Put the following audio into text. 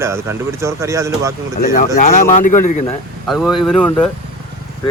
അത് കണ്ടുപിടിച്ചവർക്കറിയാം അതിന്റെ ബാക്കി കൂടെ അല്ല, ഞാനാ മാന്തിക്കൊണ്ടിരിക്കുന്നത്. അതുപോലെ ഇവരുമുണ്ട്.